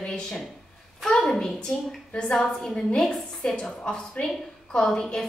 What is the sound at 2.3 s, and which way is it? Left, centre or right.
A woman's voice, centre.